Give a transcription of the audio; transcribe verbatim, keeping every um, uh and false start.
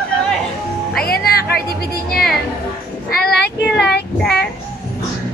Ayan na, Cardi B din yan. I like you like that.